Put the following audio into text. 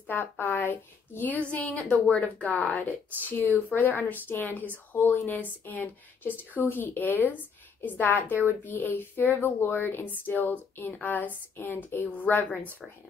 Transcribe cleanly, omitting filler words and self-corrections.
That by using the Word of God to further understand His holiness and just who He is, is that there would be a fear of the Lord instilled in us and a reverence for Him.